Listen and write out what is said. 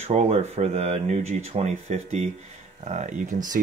Controller for the Newgy 2050. You can see